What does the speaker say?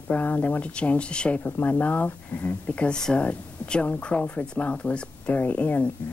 Brown. They wanted to change the shape of my mouth because Joan Crawford's mouth was very in.